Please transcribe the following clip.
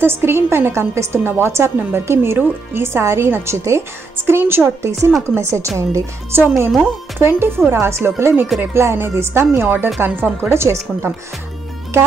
Screen పైన కనిపిస్తున్న WhatsApp నెంబర్కి మీరు ఈ శారీ నచ్చితే స్క్రీన్ షాట్ తీసి మాకు మెసేజ్ చేయండి. సో మేము 24 అవర్స్ లోపలే మీకు రిప్లై అనేది ఇస్తాం. మీ ఆర్డర్ కన్ఫర్మ్ కూడా చేసుకుంటాం.